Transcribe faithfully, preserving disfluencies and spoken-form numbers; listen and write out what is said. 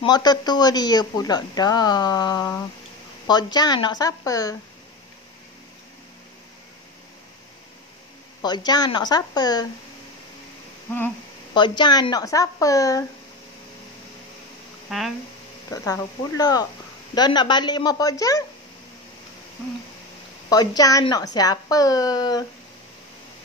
Mak tertua dia pula dah. Pok Jang anak siapa? Pok Jang anak siapa? Hmm. Pok Jang anak siapa? Hmm. Tak tahu pula. Dah nak balik rumah Pok Jang? Hmm. Pok Jang anak siapa?